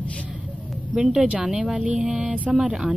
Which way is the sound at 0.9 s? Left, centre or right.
Centre.